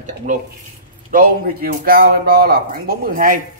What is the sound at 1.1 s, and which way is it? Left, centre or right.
A man's voice, right.